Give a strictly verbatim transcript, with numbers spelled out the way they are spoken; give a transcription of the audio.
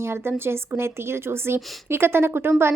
అర్థం చేసుకునే తీరు చూసి ఇక తన కుటుంబాన్ని.